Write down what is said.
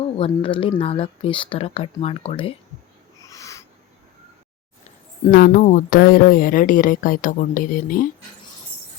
ಒಂದರಲ್ಲಿ 4 ಪೀಸ್ ಥರ ಕಟ್ ಮಾಡ್ಕೊಳ್ಳಿ. ನಾನು ಉದ್ದ ಇರೋ 2 ಹೀರೆಕಾಯಿ ತೊಗೊಂಡಿದ್ದೀನಿ.